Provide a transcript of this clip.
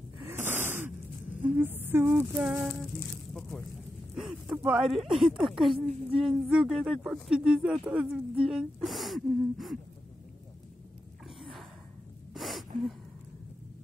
Сука. Тише, успокойся. Твари, это каждый день, сука, так по 50 раз в день.